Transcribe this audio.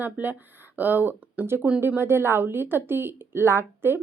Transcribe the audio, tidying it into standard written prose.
आपल्या म्हणजे कुंडीमध्ये लावली तर ती लागते.